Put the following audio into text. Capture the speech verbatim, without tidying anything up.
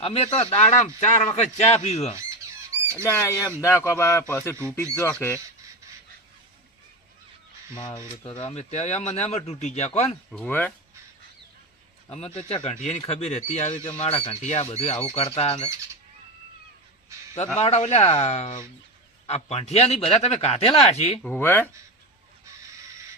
અમે તો દાડામાં ચાર વખત ચા પીવા. એટલે એમ ના કોબા, પછી તૂટી જ જો કે. માવડું તો અમે ત્યાં એમ ને એમ જ તૂટી ગયા કોણ. હોવે. અમે તો ચા ઘંટિયાની ખબર હતી આવી કે મારા ઘંટિયા બધું આવું કરતા ને. તો મારા ઓલા આ પંઠિયા ની બધા તમે કાઢેલા હશે. હોવે.